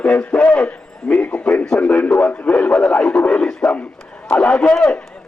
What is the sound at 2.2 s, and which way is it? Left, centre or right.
Radio, left.